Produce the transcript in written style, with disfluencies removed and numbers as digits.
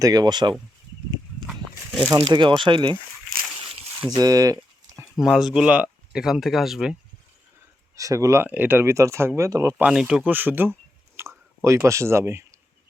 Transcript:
থেকে বসাবো। এখান থেকে বসাইলে যে মাছগুলা এখান থেকে আসবে সেগুলা এটার ভিতর থাকবে, তারপর পানিটুকু শুধু ওই পাশে যাবে।